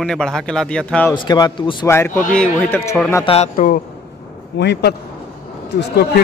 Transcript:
ने बढ़ा के ला दिया था। उसके बाद उस वायर को भी वहीं तक छोड़ना था, तो वहीं पर उसको फिर।